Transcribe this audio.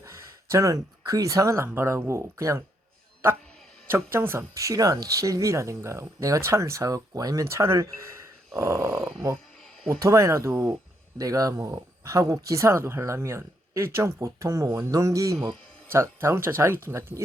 저는 그 이상은 안 바라고 그냥 딱 적정선 필요한 실비라든가 내가 차를 사갖고 아니면 차를 뭐 오토바이라도 내가 뭐 하고 기사라도 하려면 일정 보통 뭐 원동기 뭐 자동차 자격증 같은 게.